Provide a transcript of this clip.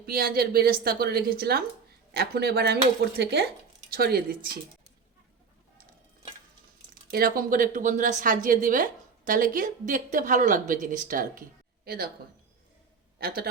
পেঁয়াজের বেরেস্তা করে রেখেছিলাম, এখন এবার আমি ওপর থেকে ছড়িয়ে দিচ্ছি। এরকম করে একটু বন্ধুরা সাজিয়ে দিবে, তাহলে কি দেখতে ভালো লাগবে জিনিসটা আর কি। এ দেখো এতটা।